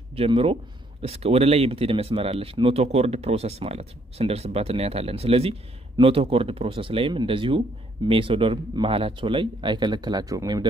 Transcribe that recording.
ጀምሮ ወደ ላይ የምትሄድ መስመር አለች፣ notochord process ማለት ነው። ስንደርስባት እናያታለን። ስለዚህ notochord process ላይም እንደዚሁ mesoderm መሀላቸው ላይ አይከለክላቸውም ወይም።